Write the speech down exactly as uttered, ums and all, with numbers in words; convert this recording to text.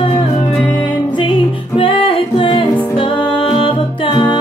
Never-ending, reckless love of God.